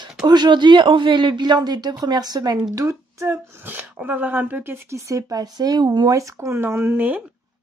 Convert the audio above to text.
Aujourd'hui, on fait le bilan des deux premières semaines d'août. On va voir un peu qu'est-ce qui s'est passé, où est-ce qu'on en est.